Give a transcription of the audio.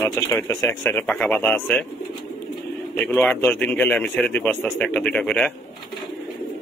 চেষ্টা হইতেছে, এক সাইডের পাখা বাঁধা আছে। এগুলো 8-10 দিন গেলে আমি ছেড়ে দিব আস্তে আস্তে একটা দুইটা করে।